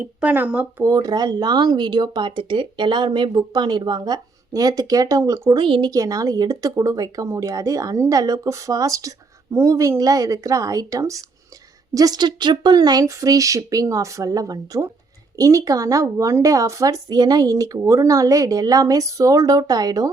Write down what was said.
இப்போ நம்ம போடுற லாங் வீடியோ பார்த்துட்டு எல்லாருமே புக் பண்ணிடுவாங்க. நேற்று கேட்டவங்களுக்கு கூட இன்றைக்கி என்னால் எடுத்து கூட வைக்க முடியாது. அந்த அளவுக்கு ஃபாஸ்ட் மூவிங்கில் இருக்கிற items. Just 999 free shipping ஆஃபரில் வந்துடும். இன்னைக்கான one day offers. ஏன்னா இன்றைக்கி ஒரு நாளில் இது எல்லாமே சோல்ட் அவுட் ஆகிடும்.